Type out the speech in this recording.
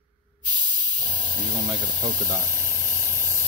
You're gonna make it a polka dot.